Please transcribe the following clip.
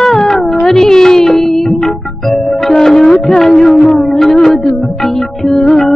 চলো চলো মল দুটি।